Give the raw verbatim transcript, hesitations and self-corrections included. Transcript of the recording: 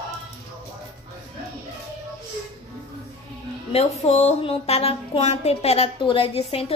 Meu forno tá com a temperatura de cento.